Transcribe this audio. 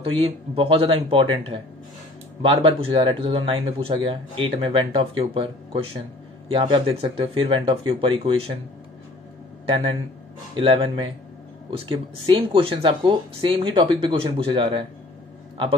तो ये बहुत ज़्यादा इंपॉर्टेंट है, बार बार पूछा जा रहा है। 2009 में पूछा गया, 8 में वेंट ऑफ के ऊपर क्वेश्चन, यहाँ पे आप देख सकते हो फिर वेंट ऑफ के ऊपर इक्वेशन, 10 एंड 11 में उसके सेम क्वेश्चंस आपको सेम ही टॉपिक पे क्वेश्चन पूछा जा रहा है। आप।